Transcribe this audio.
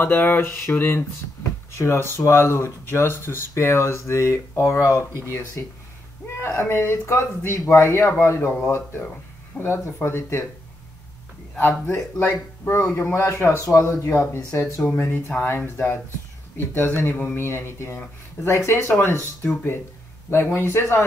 Mother should have swallowed just to spare us the aura of idiocy. Yeah, I mean, it cuts deep, but I hear about it a lot though. That's a funny tip. Like, bro, your mother should have swallowed you have been said so many times that it doesn't even mean anything anymore. It's like saying someone is stupid. Like when you say someone